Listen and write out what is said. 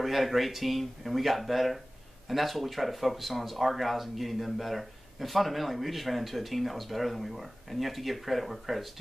We had a great team, and we got better, and that's what we try to focus on is our guys and getting them better. And fundamentally, we just ran into a team that was better than we were, and you have to give credit where credit's due.